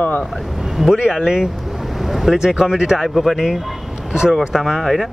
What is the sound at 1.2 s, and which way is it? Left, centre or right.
Speech, centre.